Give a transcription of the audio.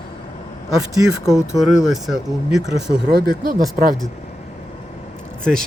Автівка утворилася у мікросугробік. Ну, насправді, це ще